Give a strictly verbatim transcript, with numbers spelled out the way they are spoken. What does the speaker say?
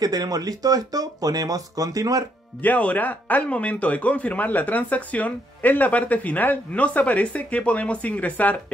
Que tenemos listo esto, ponemos continuar. Y ahora, al momento de confirmar la transacción, en la parte final nos aparece que podemos ingresar.